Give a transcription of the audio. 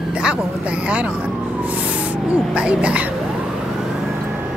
That one with the hat on. Ooh, baby.